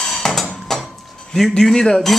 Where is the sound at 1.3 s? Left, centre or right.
Centre.